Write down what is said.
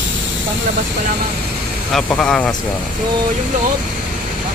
Panglabas pa lamang. Napakaangas nga. So, yung loob,